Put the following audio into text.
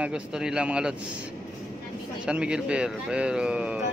Gusto nila mga lods. San Miguel Beer, pero.